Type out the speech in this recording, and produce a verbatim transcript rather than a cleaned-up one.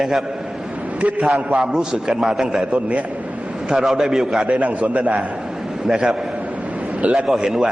นะครับ ทิศทางความรู้สึกกันมาตั้งแต่ต้นนี้ ถ้าเราได้มีโอกาสได้นั่งสนทนานะครับ และก็เห็นว่า